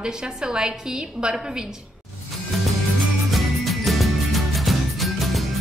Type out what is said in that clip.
Deixar seu like e bora pro vídeo.